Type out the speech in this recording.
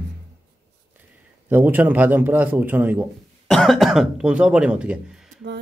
그래서 5,000원 받으면 플러스 5,000원이고 돈 써버리면 어떻게?